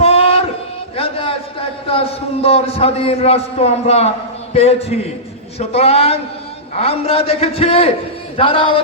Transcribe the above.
পর এদেশটা একটা সুন্দর স্বাধীন রাষ্ট্র আমরা পেয়েছি। সুতরাং আমরা দেখেছি যারা।